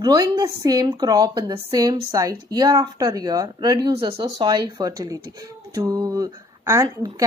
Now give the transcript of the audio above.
Growing the same crop in the same site year after year reduces the soil fertility and